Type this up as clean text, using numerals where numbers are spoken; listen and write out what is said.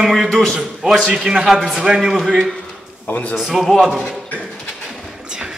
Мою душу, очі, які нагадують зелені луги, А вони зараз. свободу.